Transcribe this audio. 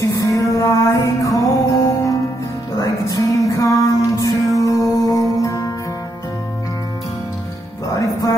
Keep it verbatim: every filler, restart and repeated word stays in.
You feel like home, like a dream come true. But if I